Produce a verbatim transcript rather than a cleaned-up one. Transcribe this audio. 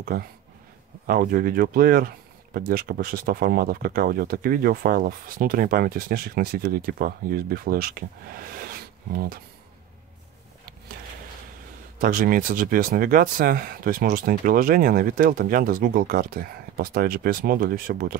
Аудио-видеоплеер, поддержка большинства форматов как аудио, так и видеофайлов, с внутренней памяти, с внешних носителей типа U S B флешки. Вот. Также имеется G P S-навигация, то есть можно установить приложение, Navitel, там Яндекс, Google карты, поставить G P S-модуль, и все будет.